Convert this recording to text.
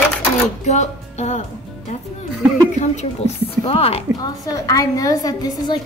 And go, oh, that's not a very comfortable spot. Also, I noticed that this is like